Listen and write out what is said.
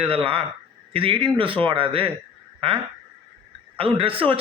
இதெல்லாம்? இது 18+ ஷோவாடாது? ஆ, அதுவும் ட்ரெஸ்ஸை வச்சு.